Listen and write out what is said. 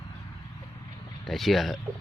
แต่เชื่อ